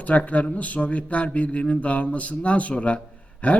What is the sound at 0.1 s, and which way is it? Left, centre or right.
A man's voice, left.